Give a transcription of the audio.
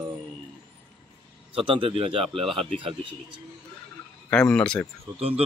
स्वातंत्र्य दिनाच्या आपल्याला हार्दिक हार्दिक शुभेच्छा. काय म्हणणार साहेब? स्वतंत्र.